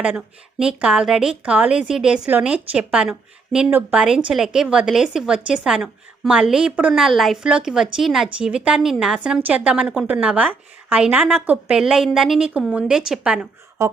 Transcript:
నీకు already college డేస్లోనే చెప్పాను. నిన్ను భరించలేకే వదిలేసి వచ్చేసాను. మళ్ళీ ఇప్పుడు నా లైఫ్లోకి వచ్చి నా జీవితాన్ని నాశనం చేద్దామనుకుంటున్నావా? అయినా నాకు పెళ్ళయిందని నీకు ముందే చెప్పాను.